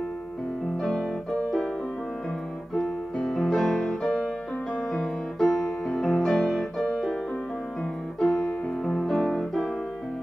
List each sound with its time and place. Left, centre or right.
0.7 s piano: centre
2.7 s music: centre
4.9 s piano: centre
8.2 s music: centre